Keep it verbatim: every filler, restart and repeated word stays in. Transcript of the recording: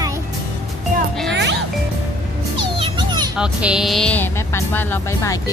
ดอกไม้ โอเค แม่ปันว่าเรา bye bye.